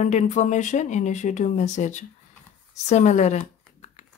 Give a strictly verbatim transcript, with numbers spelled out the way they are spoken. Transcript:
Information, initiative message, similar है।